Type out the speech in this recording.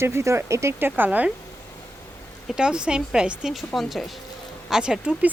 এর ভিতর এটা একটা কালার, এটাও সেম প্রাইস 350। আচ্ছা, টু পিস।